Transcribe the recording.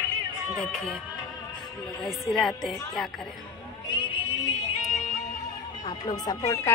देखिए हम लोग ऐसे रहते हैं, क्या करें। आप लोग सपोर्ट कर।